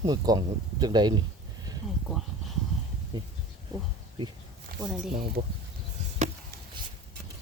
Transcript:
มือกล้องจังใดนี่ มือกล้อง นี่ โอ้ พี่ โอ้ นั่นดิ เน่าบ่